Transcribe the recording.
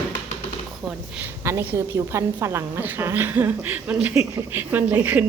ทุกคน อันนี้คือผิวพรรณฝรั่งนะคะ มันเลยขึ้น